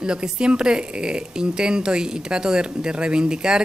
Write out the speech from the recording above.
Lo que siempre intento y trato de reivindicar.